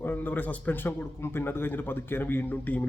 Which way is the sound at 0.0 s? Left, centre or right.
Left.